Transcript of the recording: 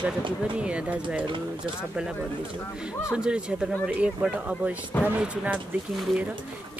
जति पनि दाजुभाइहरू सबैलाई भन्दैछु, सुनसरी क्षेत्र नम्बर 1बाट अब स्थानीय चुनावदेखि लिएर।